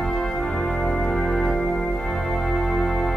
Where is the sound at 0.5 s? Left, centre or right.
Centre.